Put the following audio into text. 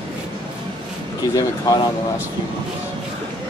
In case you haven't caught on the last few months.